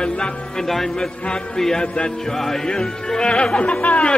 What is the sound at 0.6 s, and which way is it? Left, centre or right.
Chant, centre.